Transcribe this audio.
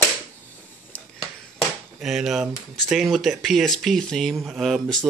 And staying with that PSP theme, this